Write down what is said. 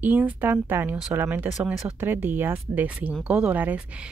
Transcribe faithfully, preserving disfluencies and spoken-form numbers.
instantáneo. Solamente son esos tres días de cinco dólares.